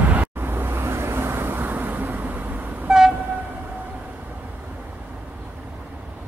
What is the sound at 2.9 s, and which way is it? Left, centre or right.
Train, centre.